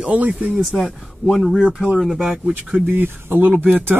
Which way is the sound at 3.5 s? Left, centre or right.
Right.